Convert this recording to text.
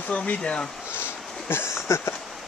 Throw me down.